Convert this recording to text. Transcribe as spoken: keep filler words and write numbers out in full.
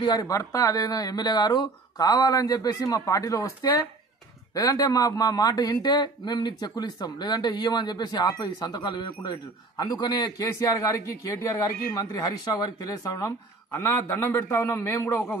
గారి భర్త అదేవిధంగా ఎమ్మెల్యే గారు కావాలని చెప్పేసి మా పార్టీలో వస్తే, లేదంటే మా మా మాట వింటే మేము నీకు చెక్కులు ఇస్తాం, లేదంటే ఇయ్యమని చెప్పేసి ఆపై సంతకాలు వేయకుండా పెట్టారు. అందుకనే కేసీఆర్ గారికి, కేటీఆర్ గారికి, మంత్రి హరీష్ రావు గారికి తెలియజేస్తా ఉన్నాం, అన్న దండం పెడతా ఉన్నాం. మేము కూడా ఒక